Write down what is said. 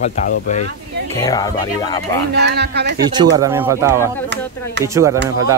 Faltado, pues. Qué barbaridad, va. Y Sugar también faltaba. Y Sugar también faltaba.